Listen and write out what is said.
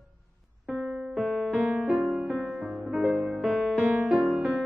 (no speech)